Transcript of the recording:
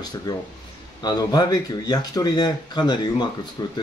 した今日。バーベキュー、焼き鳥ね、かなりうまく作って。